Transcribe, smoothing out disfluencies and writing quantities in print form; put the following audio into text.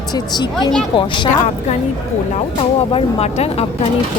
Chicken কষা, আফগানি পোলাও, তাও আবার মাটন আফগানি।